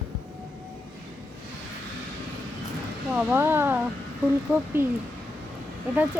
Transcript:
বাবা, ফুলকপি। এটা হচ্ছে।